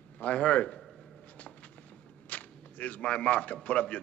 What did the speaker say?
I heard. Here's my marker. Put up your